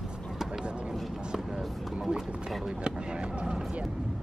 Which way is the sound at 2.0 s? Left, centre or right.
Centre.